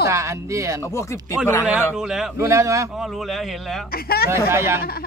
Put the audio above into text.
ตาอันเดียน เอาพวกที่ติด โอ้ยรู้แล้วรู้แล้ว รู้แล้วใช่ไหม อ๋อรู้แล้วเห็นแล้ว เคยใช้ยัง